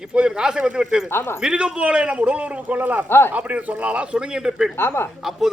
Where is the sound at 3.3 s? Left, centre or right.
Right; by 4.7 s centre.